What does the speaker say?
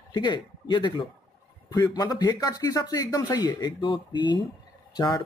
ठीक है, ये देख लो, मतलब फेक कार्ड्स के हिसाब से एकदम सही है। 1 2 3 4।